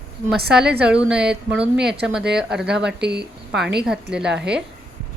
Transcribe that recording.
मसाले जळू नयेत म्हणून मी याच्यामध्ये अर्धा वाटी पाणी घातलेलं आहे.